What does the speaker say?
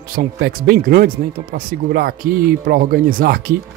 São packs bem grandes, né? Então para segurar aqui, para organizar aqui,